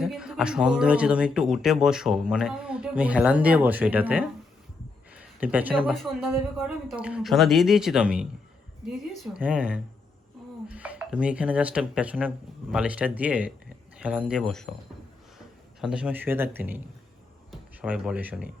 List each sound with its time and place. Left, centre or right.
0.0 s speech: centre
15.8 s speech: centre